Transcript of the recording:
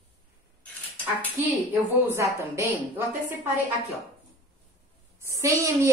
Aqui eu vou usar também, eu até separei aqui, ó, 100 ml.